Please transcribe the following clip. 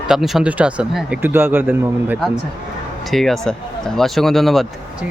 তো আপনি সন্তুষ্ট আছেন? হ্যাঁ। একটু দোয়া করে দেন মমিন ভাই। আচ্ছা। ঠিক আছে, অসংখ্য ধন্যবাদ।